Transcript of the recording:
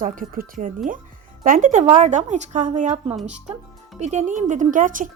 Güzel köpürtüyor diye. Bende de vardı ama hiç kahve yapmamıştım. Bir deneyeyim dedim. Gerçekten.